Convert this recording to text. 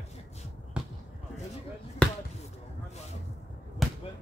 You can buy it too, bro.